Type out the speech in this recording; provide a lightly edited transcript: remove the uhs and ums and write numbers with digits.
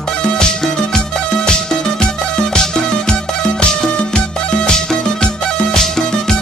(no speech)